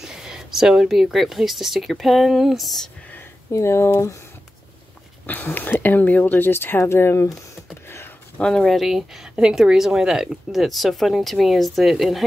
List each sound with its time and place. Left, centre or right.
0.0 s speech: centre
3.5 s speech: left
5.2 s speech: left
8.4 s speech: centre
8.7 s speech: centre